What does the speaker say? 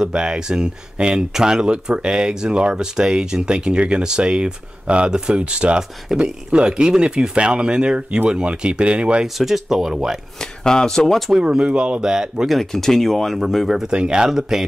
The bags and trying to look for eggs and larva stage and thinking you're going to save the food stuff. But look, even if you found them in there, you wouldn't want to keep it anyway, so just throw it away. So once we remove all of that, we're going to continue on and remove everything out of the pantry.